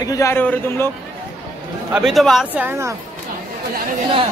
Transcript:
क्यों जा रहे हो रे तुम लोग? अभी तो बाहर से आए ना.